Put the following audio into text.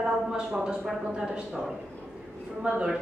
Algumas fotos para contar a história. Formador.